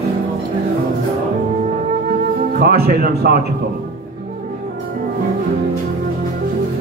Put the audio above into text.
Xahiş edirəm, sakit olun.